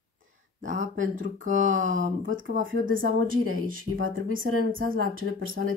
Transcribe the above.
Da? Pentru că văd că va fi o dezamăgire aici și va trebui să renunțați la acele persoane.